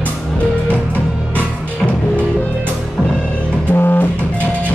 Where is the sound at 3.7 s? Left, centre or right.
Left.